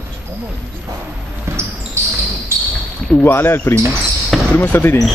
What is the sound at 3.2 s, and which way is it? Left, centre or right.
A man's voice, left.